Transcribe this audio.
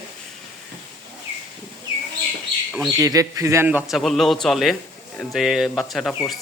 এমনকি red Friesian বাচ্চা বললেও চলে, যে বাচ্চাটা পড়ছে।